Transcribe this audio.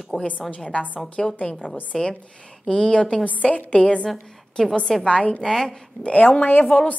Correção de redação que eu tenho para você e eu tenho certeza que você vai, né? É uma evolução.